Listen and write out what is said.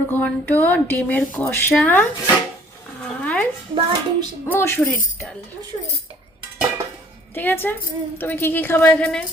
ঘন্ট, ডিমের কষা আর মসুরির ডাল। ঠিক আছে, তুমি কি কি খাবা এখানে?